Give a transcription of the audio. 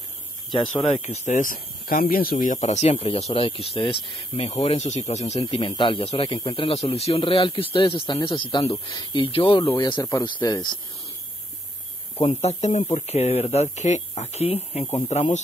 Ya es hora de que ustedes cambien su vida para siempre, ya es hora de que ustedes mejoren su situación sentimental, ya es hora de que encuentren la solución real que ustedes están necesitando, y yo lo voy a hacer para ustedes. Contáctenme porque de verdad que aquí encontramos.